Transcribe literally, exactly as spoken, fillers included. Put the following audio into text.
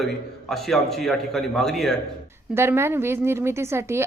अशी आमची या ठिकाणी मागणी आहे. दरम्यान, वीज निर्मितीसाठी.